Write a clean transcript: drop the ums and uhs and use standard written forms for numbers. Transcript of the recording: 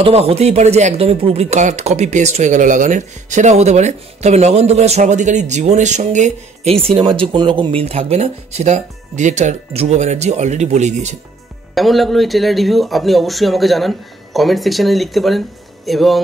অথবা হতেই পারে যে একদমই পুরোপুরি cut copy paste হয়ে গেল লাগানের, সেটাও হতে পারে। তবে নগেন্দ্র প্রসাদ সর্বাধিকারীর জীবনের সঙ্গে এই সিনেমার যে কোনো রকম মিল থাকবে না, সেটা ডিরেক্টর ধ্রুব ব্যানার্জি অলরেডি বলেই দিয়েছেন। কেমন লাগলো এই ট্রেলার রিভিউ আপনি অবশ্যই আমাকে জানান, কমেন্ট সেকশানে লিখতে পারেন এবং।